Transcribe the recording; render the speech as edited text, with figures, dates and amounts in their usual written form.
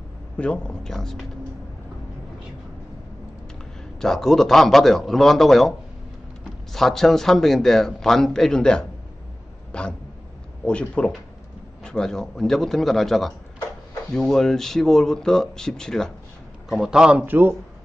그죠? 괜찮습니다. 자, 그것도 다 안 받아요. 얼마 받는다고요? 4,300인데 반 빼준대. 반. 50% 출발하죠. 언제부터입니까? 날짜가? 6월 15일부터 17일 날. 그럼 뭐 다음 주.